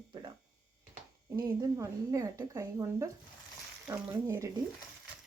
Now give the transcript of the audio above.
ഉപ്പിടാം. ഇനി ഇത് നല്ലതായിട്ട് കൈകൊണ്ട് നമ്മൾ ഞെരടി.